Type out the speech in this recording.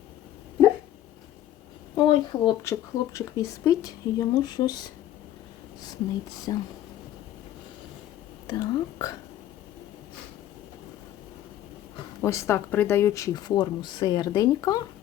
Ой, хлопчик мій спить, йому щось сниться. Так. Ось так, придаючи форму серденька.